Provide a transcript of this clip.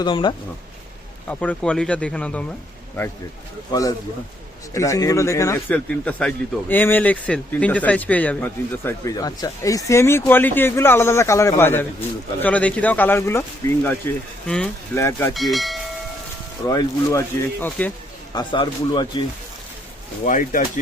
তোমরা কাপড়ের কোয়ালিটিটা দেখে নাও তোমরা। Right, colour. Stitching গুলো দেখে নাও। এক্সেল তিনটা সাইজ নিতে হবে। M, L, XL তিনটে সাইজ পেয়ে যাবে। হ্যাঁ, তিনটা সাইজ পেয়ে যাবে। আচ্ছা, এই সেমই কোয়ালিটি এগুলো আলাদা আলাদা কালারে পাওয়া যাবে। বিভিন্ন colour। চলো দেখি দাও কালারগুলো। পিঙ্ক আছে, ব্ল্যাক আছে, রয়্যাল ব্লু আছে, আসার ব্লু আছে, হোয়াইট আছে।